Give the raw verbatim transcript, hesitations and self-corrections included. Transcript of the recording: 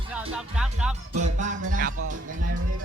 เปิดบ้านไปนะ ครับผม ยังไงวันนี้